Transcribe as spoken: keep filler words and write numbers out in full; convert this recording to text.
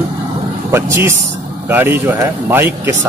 पच्चीस गाड़ी जो है माइक के साथ।